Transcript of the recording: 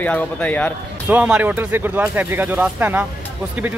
यार वो पता है यार। तो हमारे होटल से गुरुद्वारा साहिब जी का जो रास्ता है ना, उसके बीच।